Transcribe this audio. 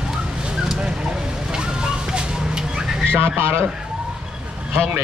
300了，凤梨。